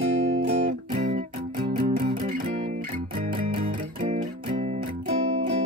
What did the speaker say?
(no speech)